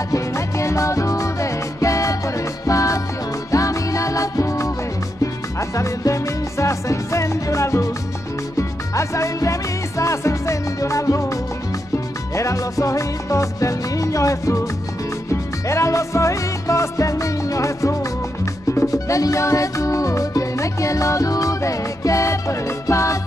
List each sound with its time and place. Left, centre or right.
0.1 s music: left
12.4 s music: left
15.7 s music: left